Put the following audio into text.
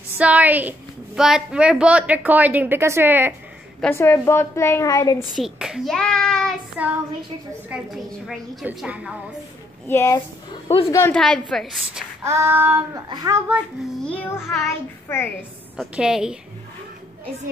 Sorry, but we're both recording because we're both playing hide and seek. Yeah, so make sure to subscribe to each of our YouTube channels. Yes. Who's going to hide first? How about you hide first? Okay. Is it